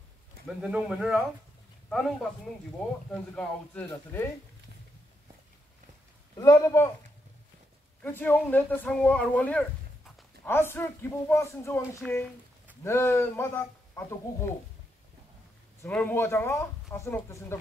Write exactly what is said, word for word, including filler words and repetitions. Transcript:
Mendenong menera tanung basunung jibo tanzika autse dasre. Ladaba 그치용 내 상와 아르왈리르 아슬 기보바 신조왕시 내 마닥 아토구고 증을 모아장아 아스녹 뜻인다.